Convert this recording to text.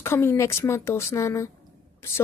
Coming next month, Osnana. So.